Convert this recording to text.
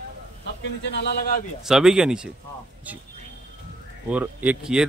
सबके नीचे नाला लगा दिया। सभी के नीचे? हाँ। जी। और एक ये।